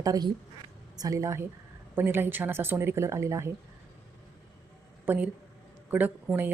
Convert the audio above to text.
मटारही झालेला आहे. पनीरलाही छान असा सोनेरी कलर आलेला आहे. पनीर कडक होऊ नये.